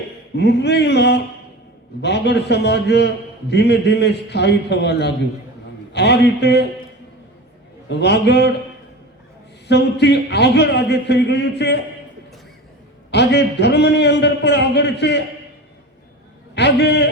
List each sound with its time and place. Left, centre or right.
0.3 s a man's voice: left
7.9 s a man's voice: left
9.6 s a man's voice: left
13.1 s a man's voice: left
16.6 s a man's voice: left